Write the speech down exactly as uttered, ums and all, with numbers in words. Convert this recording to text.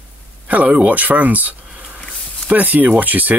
Hello watch fans, Berthier Watches here.